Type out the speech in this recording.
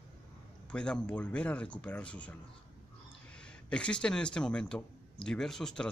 Puedan volver a recuperar su salud. Existen en este momento diversos tratamientos.